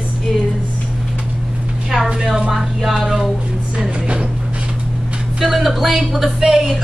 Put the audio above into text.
Is caramel macchiato and cinnamon. Fill in the blank with a fade.